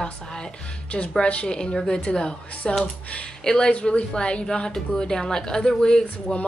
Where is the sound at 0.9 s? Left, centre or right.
Left.